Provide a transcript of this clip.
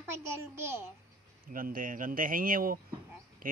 गंदे गंदे गंदे हैं ही है वो।